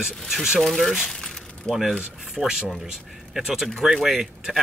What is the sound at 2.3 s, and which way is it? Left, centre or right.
Speech, centre.